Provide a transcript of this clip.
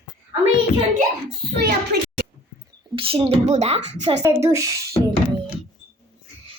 Ama ilk önce su yapacağım. Şimdi bu da sonra duş jeli.